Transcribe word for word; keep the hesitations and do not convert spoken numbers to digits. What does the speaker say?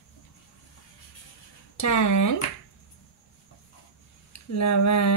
Ten, eleven.